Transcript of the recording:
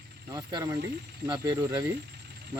నమస్కారం అండి, నా పేరు రవి.